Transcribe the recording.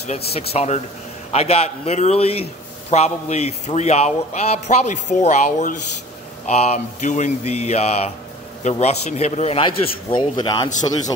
That's 600. I got literally probably 3 hours, probably 4 hours doing the rust inhibitor, and I just rolled it on. So there's a